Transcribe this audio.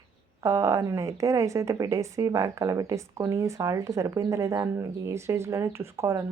నేనైతే రైస్ అయితే పెట్టేసి బాగా కలబెట్టేసుకొని సాల్ట్ సరిపోయిందా లేదా అని ఈ స్టేజ్లోనే చూసుకోవాలన్నమాట.